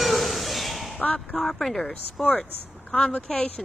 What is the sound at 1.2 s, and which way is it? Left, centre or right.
Speech, centre.